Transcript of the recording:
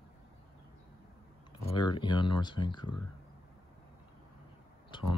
Oh, there, yeah, North Vancouver. Tom.